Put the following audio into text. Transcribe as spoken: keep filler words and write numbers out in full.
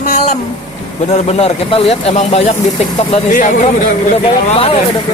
Malam. Benar-benar kita lihat emang banyak di TikTok dan Instagram Iya, udah- udah udah banyak banget, viral banget. Udah.